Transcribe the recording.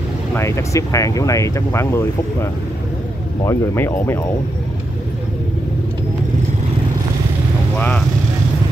Này chắc xếp hàng kiểu này chắc cũng khoảng 10 phút mà. Mỗi người mấy ổ mấy ổ. Đông quá.